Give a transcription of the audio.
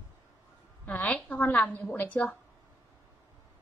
Đấy, các con làm nhiệm vụ này chưa?